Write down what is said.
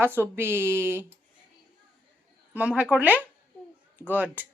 ಸುಬ್ಬಿ ಮಮ್ಮ ಹಾಕೊಡ್ಲಿ. ಗುಡ್.